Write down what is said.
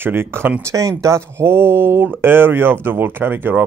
Actually contained that whole area of the volcanic eruption.